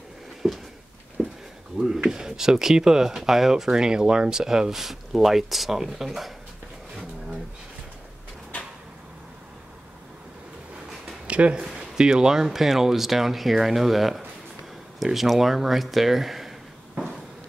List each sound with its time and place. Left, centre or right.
0.4 s speech: centre
1.2 s a sound: centre
1.7 s speech: centre
11.2 s speech: right; by 16.5 s centre